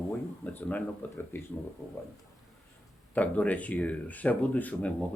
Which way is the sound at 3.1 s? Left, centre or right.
Centre.